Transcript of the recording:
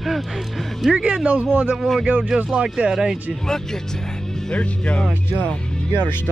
You're getting those ones that want to go just like that, ain't you? Look at that. There you go. Nice job. You got her.